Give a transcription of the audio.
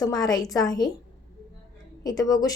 मारायचं आहे. इथं बघू.